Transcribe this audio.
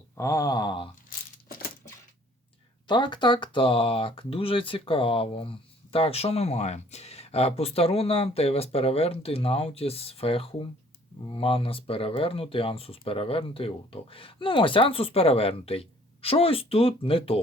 А. Так. Дуже цікаво. Так, що ми маємо? Пуста руна, Тейвас перевернутий, Наутіс, Феху, Манас перевернутий, Ансус перевернутий, Утол. Ну ось, Ансус перевернутий. Щось тут не то.